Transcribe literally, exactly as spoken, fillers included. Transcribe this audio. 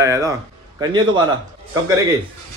आया था, करनी है दोबारा, कब करेंगे?